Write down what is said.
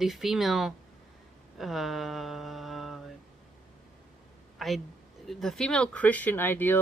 The female Christian ideal.